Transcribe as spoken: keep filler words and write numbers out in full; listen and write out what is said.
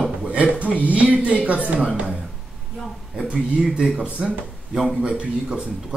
에프 이일 때의 값은 얼마예요? 영. 에프 이일 때의 값은 영. 이거 에프 이 값은 똑같.